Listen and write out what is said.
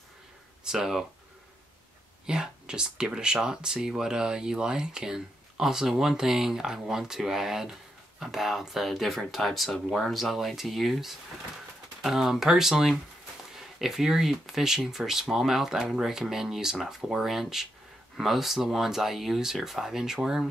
So yeah, just give it a shot, see what you like. And also, one thing I want to add about the different types of worms I like to use. Personally, if you're fishing for smallmouth, I would recommend using a 4-inch. Most of the ones I use are 5-inch worms.